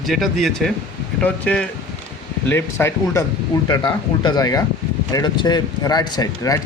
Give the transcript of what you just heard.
যেটা দিয়েছে এটা হচ্ছে লেফট সাইড, উল্টা জায়গা, আর এটা হচ্ছে right side. Right.